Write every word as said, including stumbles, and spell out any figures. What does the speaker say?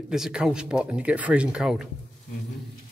There's a cold spot and you get freezing cold. Mm-hmm.